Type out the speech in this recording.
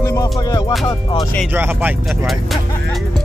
Motherfucker, why her? Oh, she ain't drive her bike. That's right.